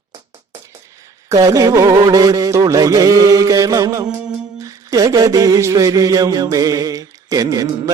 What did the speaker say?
കനിവോടെ തുണയേകണം ജഗദീശ്വരിയമ്മേ. എന്ന.